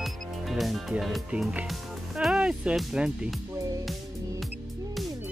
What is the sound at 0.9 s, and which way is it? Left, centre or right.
Speech, centre.